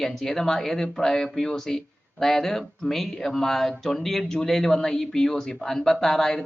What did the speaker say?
5. ഏത് POC? അതായത് May 28 ജൂലൈയിൽ വന്ന ഈ POC 56,000.